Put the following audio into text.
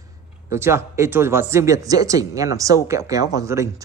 Được chưa? Echo và riêng biệt dễ chỉnh, nghe nằm sâu kẹo kéo vào gia đình.